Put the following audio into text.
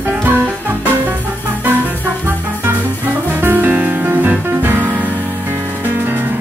(no speech)